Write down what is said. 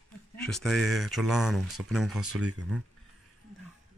Și ăsta e ciolanul, să punem în fasolică, nu? Da.